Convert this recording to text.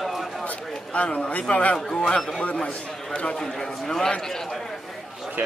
I don't know. He probably have to go. I have to burn my judgment down. You know what?